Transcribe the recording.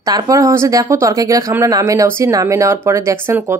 তারপরে হচ্ছে দেখো তরকারিগুলো আমরা নামে নেওছি। নামে নেওয়ার পরে দেখছেন কত।